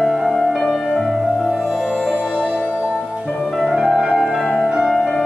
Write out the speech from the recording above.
(no speech)